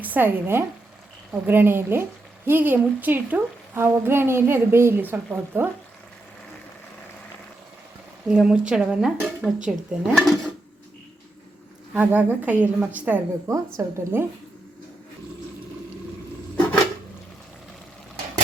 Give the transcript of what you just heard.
Mix ಆಗಿದೆ ಒಗ್ಗರಣೆಯಲ್ಲಿ. ಹೀಗೆ ಮುಚ್ಚಿಟ್ಟು ಆ ಒಗ್ಗರಣೆಯಲ್ಲಿ ಅದು ಬೇಯಲಿ ಸ್ವಲ್ಪ ಹೊತ್ತು. ಈಗ ಮುಚ್ಚಳವನ್ನು ಮುಚ್ಚಿಡ್ತೇನೆ. ಆಗಾಗ ಕೈಯಲ್ಲಿ ಮಚ್ಚುತ್ತಾ ಇರಬೇಕು ಸೌಟಲ್ಲಿ.